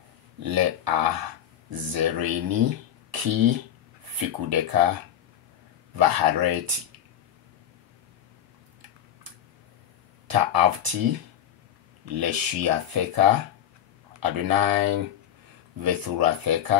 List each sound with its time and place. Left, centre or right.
0.4 s speech: right
5.9 s speech: right
10.2 s speech: right